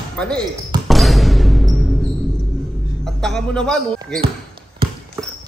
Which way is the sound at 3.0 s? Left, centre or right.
Centre.